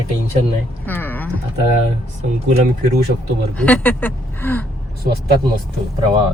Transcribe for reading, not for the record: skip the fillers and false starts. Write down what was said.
Tension नाही. आता संकुला मी फिरवू शकतो भरपूर, स्वस्तात मस्त प्रवास.